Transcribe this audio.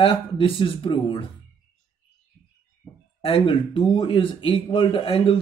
F. This is proved. Angle 2 is equal to angle.